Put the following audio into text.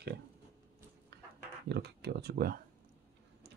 이렇게 끼워지고요.